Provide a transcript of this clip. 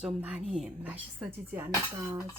좀 많이 맛있어지지 않을까.